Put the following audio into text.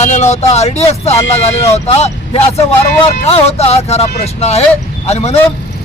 झालेला होता, RDXचा हल्ला झालेला होता. हे असं वारंवार का होतं हा खरा प्रश्न आहे. आणि म्हणून.